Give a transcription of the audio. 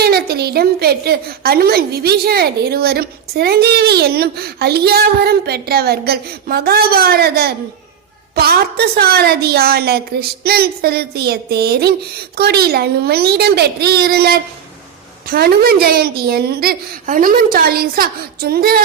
ராமாயணத்தில் இடம்பெற்று அனுமன் விபீஷணர் இருவரும் சிரஞ்சீவி என்னும் அழியாவரம் பெற்றவர்கள். மகாபாரத பார்த்தசாரதியான கிருஷ்ணன் செலுத்திய தேரின் கொடியில் அனுமன் இடம்பெற்று இருந்தார். ஹனுமன் ஜெயந்தி என்று ஹனுமன் சாலிசா, சுந்தர